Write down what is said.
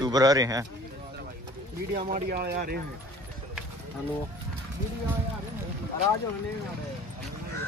YouTuber आ रहे हैं। Media Madia वाले आ रहे हैं। हेलो।